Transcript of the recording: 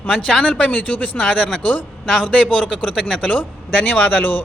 మన ఛానల్పై మీరు చూపిస్తున్న ఆదరణకు నా హృదయపూర్వక కృతజ్ఞతలు, ధన్యవాదాలు.